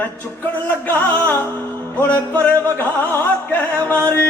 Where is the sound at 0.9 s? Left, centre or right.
Left.